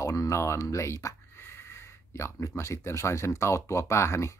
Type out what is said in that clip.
On naan leipä. Ja nyt mä sitten sain sen taottua päähäni.